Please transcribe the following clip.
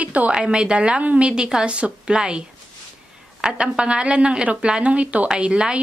Ito ay may dalang medical supply. At ang pangalan ng eroplanong ito ay Lion.